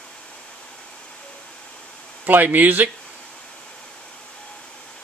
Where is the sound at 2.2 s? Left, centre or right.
Right.